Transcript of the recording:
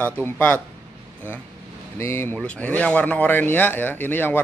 14 ya. Ini mulus. Nah, ini yang warna oranye ya. Ini yang warna